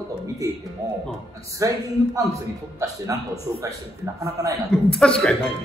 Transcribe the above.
とかを見ていても、スライディングパンツに特化して何かを紹介してるってなかなかないなと。確かにないね。